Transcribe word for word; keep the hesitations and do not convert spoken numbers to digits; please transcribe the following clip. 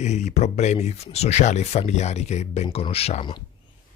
i problemi sociali e familiari che ben conosciamo.